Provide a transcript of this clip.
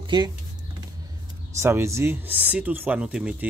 Ok. Sa vle di, si toutfwa nou te mete.